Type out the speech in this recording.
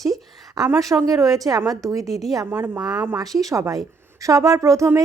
আমার সঙ্গে রয়েছে আমার দুই দিদি, আমার মা, মাসি সবাই। সবার প্রথমে।